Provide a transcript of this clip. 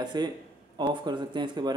कैसे ऑफ कर सकते हैं इसके बारे।